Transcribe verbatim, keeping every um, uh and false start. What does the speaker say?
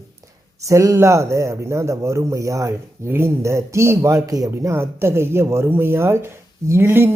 செல்லாத அப்படின்னா அந்த வறுமையால் இழிந்த, தீ வாழ்க்கை அப்படின்னா அத்தகைய வறுமையால் இழிந்த.